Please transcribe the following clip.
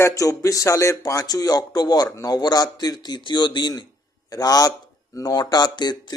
2024 সালের 5ই অক্টোবর নবরাত্রির তৃতীয় দিন রাত 9টা 33।